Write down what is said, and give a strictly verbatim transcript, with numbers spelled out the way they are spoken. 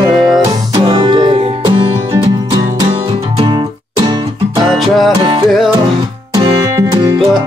Someday I try to feel, but.